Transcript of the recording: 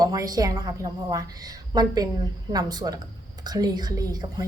หอยแครงเนาะค่ะพี่น้องเพราะว่ามันเป็นน้ำสวดคลีคลีกับหอย